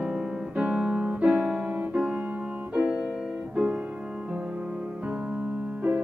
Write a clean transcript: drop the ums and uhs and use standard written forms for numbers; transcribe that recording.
(no speech)